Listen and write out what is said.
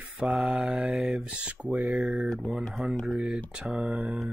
5 squared 100 times.